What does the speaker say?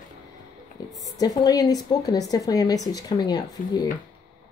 It's definitely in this book, and it's definitely a message coming out for you.